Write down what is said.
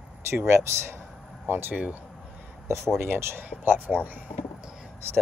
2 reps onto the 40-inch platform.